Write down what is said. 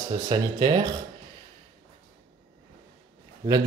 Sanitaire. La